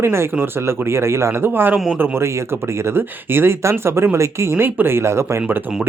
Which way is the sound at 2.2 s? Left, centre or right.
Right.